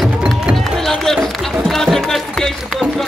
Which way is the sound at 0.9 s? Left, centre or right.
Centre.